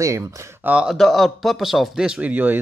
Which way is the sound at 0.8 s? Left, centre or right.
Centre.